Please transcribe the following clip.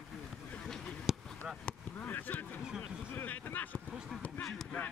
Это наше.